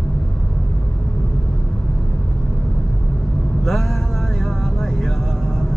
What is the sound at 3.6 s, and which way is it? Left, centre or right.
Vehicle, centre.